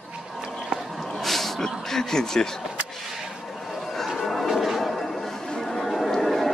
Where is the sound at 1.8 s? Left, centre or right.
Centre.